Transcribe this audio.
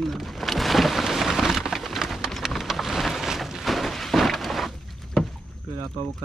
Pero apa.